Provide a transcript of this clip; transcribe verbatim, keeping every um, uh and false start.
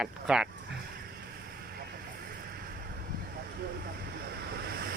ขาด